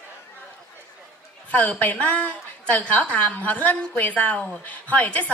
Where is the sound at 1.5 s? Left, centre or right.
Left.